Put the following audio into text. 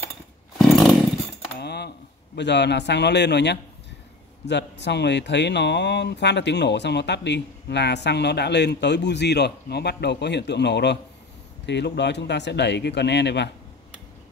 Đó, bây giờ là xăng nó lên rồi nhá. Giật xong rồi thấy nó phát ra tiếng nổ xong nó tắt đi là xăng nó đã lên tới buji rồi, nó bắt đầu có hiện tượng nổ rồi. Thì lúc đó chúng ta sẽ đẩy cái cần E này vào.